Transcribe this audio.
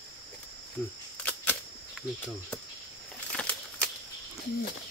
ไม่ต้อง